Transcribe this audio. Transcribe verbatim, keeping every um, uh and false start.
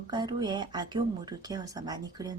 가루에 악용물을 개어서 많이 그렸.